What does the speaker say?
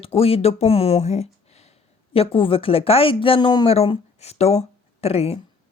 Швидкої допомоги, яку викликають за номером 103.